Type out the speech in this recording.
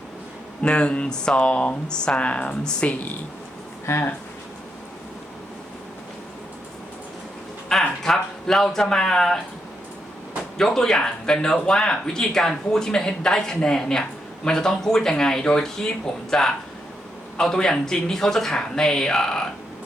หนึ่งสองสามสี่ ห้า อ่ะครับ เราจะมา ยกตัวอย่างกันเนอะว่าวิธีการพูดที่มันให้ได้คะแนนเนี่ย มันจะต้องพูดยังไง โดยที่ผมจะ เอาตัวอย่างจริงที่เขาจะถามใน